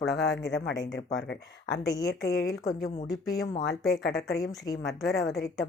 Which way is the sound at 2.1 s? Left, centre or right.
Left.